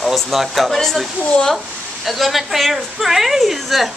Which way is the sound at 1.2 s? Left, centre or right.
Left.